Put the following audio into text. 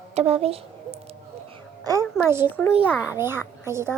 တပါပြီ။အဲမရေကူးလို့ရတာပဲဟာ။ငါရေတော့